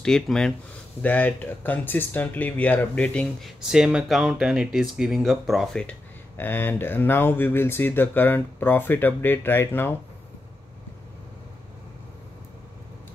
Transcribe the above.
Statement that consistently we are updating same account and it is giving a profit. And now we will see the current profit update right now.